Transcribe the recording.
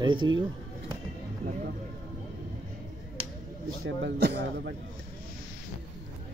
थी वो। स्टेबल मार दो बट।